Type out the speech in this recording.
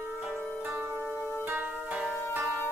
(no speech)